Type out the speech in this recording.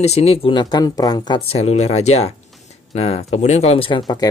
Di sini gunakan perangkat seluler aja. Nah, kemudian kalau misalkan pakai